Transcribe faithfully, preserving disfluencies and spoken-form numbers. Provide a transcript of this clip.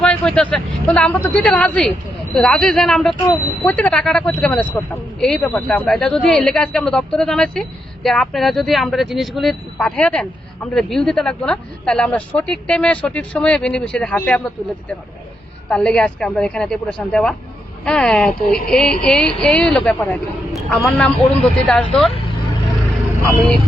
সবাই কইতেছে, কিন্তু আমরা তো দিতে রাজি, রাজি যেন আমরা তো কই থেকে টাকাটা কই থেকে ম্যানেজ করতাম, এই ব্যাপারটা আমরা এটা যদি এই লেগে আজকে আমরা দপ্তরে জানাইছি যে আপনারা যদি আমরা জিনিসগুলি পাঠিয়ে দেন, আমরা বিল দিতে লাগতো না, তাহলে আমরা সঠিক টাইমে সঠিক সময়ে বেনিফিশিয়ারির হাতে আমরা তুলে দিতে পারবো। তার লেগে আজকে আমরা এখানে ডেপুটেশন দেওয়া। হ্যাঁ, তো এই এই এই হলো ব্যাপার আর কি। আমার নাম অরুন্ধতী দাসধর, আমি।